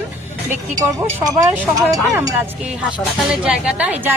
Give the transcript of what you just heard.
ব্যক্তিকর্ম সবার সহায়তায় আমরা আজকে এই হাসপাতালের জায়গাটা, এই।